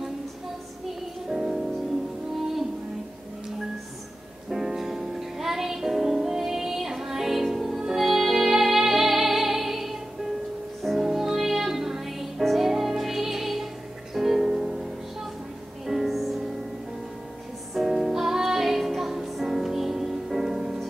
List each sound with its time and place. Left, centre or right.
1.3 s music: centre
4.5 s music: centre
11.0 s music: centre
17.7 s music: centre